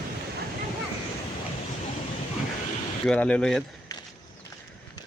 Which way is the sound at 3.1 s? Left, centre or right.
Centre.